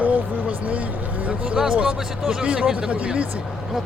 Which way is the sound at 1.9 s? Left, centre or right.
Centre.